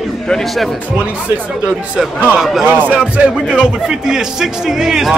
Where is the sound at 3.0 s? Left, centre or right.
Right.